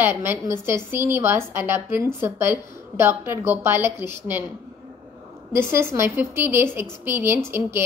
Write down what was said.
Chairman Mr. Srinivas and our principal Dr. Gopalakrishnan. This is my 50 days experience in